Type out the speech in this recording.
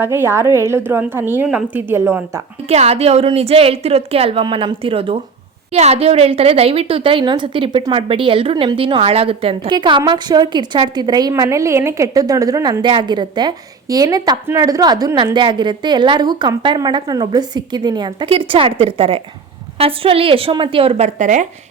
ಹಾಗೆ ಯಾರು ಹೇಳಿದ್ರು ಅಂತ ನೀನು ನಂಬ್ತಿದ್ಯಲ್ಲೋ ಅಂತ. ಅದಕ್ಕೆ ಆದಿ ಅವರು ನಿಜ ಹೇಳ್ತಿರೋದಕ್ಕೆ ಅಲ್ವಮ್ಮ ನಂಬ್ತಿರೋದು. ಆದಿ ಅವ್ರು ಹೇಳ್ತಾರೆ, ದಯವಿಟ್ಟು ಈ ಥರ ಇನ್ನೊಂದ್ಸತಿ ರಿಪೀಟ್ ಮಾಡಬೇಡಿ, ಎಲ್ಲರೂ ನೆಮ್ಮದಿನೂ ಹಾಳಾಗುತ್ತೆ ಅಂತ. ಅದಕ್ಕೆ ಕಾಮಾಕ್ಷಿ ಅವ್ರು ಕಿರ್ಚಾಡ್ತಿದ್ರೆ, ಈ ಮನೇಲಿ ಏನೇ ಕೆಟ್ಟದ್ದು ನಡೆದ್ರು ನಂದೇ ಆಗಿರುತ್ತೆ, ಏನೇ ತಪ್ಪು ನಡೆದ್ರು ಅದು ನಂದೇ ಆಗಿರುತ್ತೆ, ಎಲ್ಲರಿಗೂ ಕಂಪೇರ್ ಮಾಡಕ್ ನಾನೊಬ್ಳು ಸಿಕ್ಕಿದ್ದೀನಿ ಅಂತ ಕಿರ್ಚಾಡ್ತಿರ್ತಾರೆ. ಅಷ್ಟರಲ್ಲಿ ಯಶೋಮತಿ ಅವ್ರು ಬರ್ತಾರೆ.